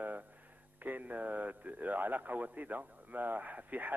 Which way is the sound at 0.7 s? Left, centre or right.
Right.